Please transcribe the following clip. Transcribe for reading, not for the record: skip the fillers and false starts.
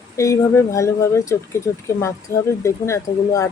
এইভাবে ভালোভাবে চটকে চটকে মাখতে হবে। দেখুন এতগুলো।